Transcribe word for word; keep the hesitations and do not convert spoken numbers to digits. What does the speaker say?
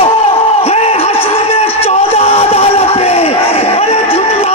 है हश्र में चौदह अदालतें, अरे।